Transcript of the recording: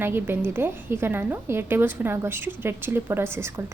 ಚೆನ್ನಾಗಿ ಬೆಂದಿದೆ. ಈಗ ನಾನು 2 ಟೇಬಲ್ ಸ್ಪೂನ್ ಆಗುವಷ್ಟು red chilli powder ಸೇರಿಸ್ಕೊಳ್ತಾ.